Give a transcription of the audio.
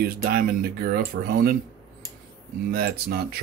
Use diamond Nagura for honing. That's not true.